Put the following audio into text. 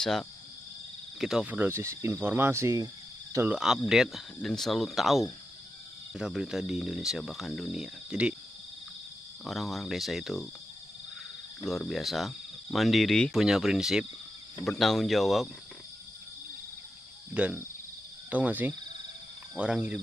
Kita overdosis informasi, selalu update dan selalu tahu berita-berita di Indonesia bahkan dunia. Jadi orang-orang desa itu luar biasa, mandiri, punya prinsip, bertanggung jawab, dan tahu gak sih, orang hidup.